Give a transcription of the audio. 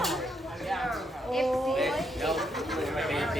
โอ้ย